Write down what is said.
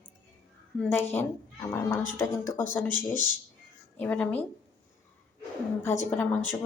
দেখেন আমার মাংসটা কিন্তু কষানো শেষ। এবার আমি ভাজি করা মাংস।